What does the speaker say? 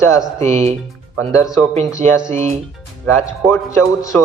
50થી 1585, Rajkot 1400.